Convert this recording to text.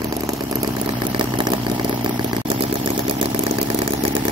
(no speech)